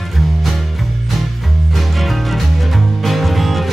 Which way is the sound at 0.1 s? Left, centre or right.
Centre.